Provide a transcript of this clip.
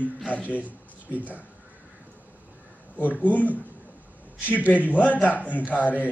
Acest spital. Oricum, și perioada în care